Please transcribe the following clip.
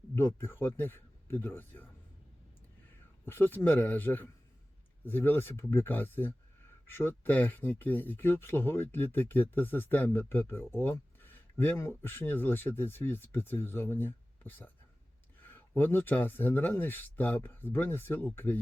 До піхотних підрозділів. У соцмережах з'явилася публікація, що техніки, які обслуговують літаки та системи ППО, вимушені залишити свої спеціалізовані посади. Водночас Генеральний штаб Збройних сил України.